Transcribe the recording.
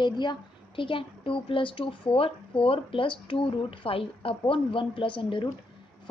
दिया, ठीक है। 2 plus 2 4, 4 plus 2 root 5 upon 1 plus under root।